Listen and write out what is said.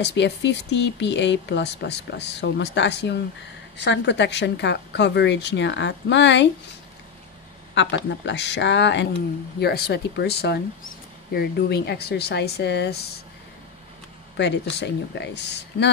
SPF 50 PA+++. So, mas taas yung sun protection coverage niya at may apat na plus siya. And you're a sweaty person, you're doing exercises, pwede to sa inyo, guys. Na.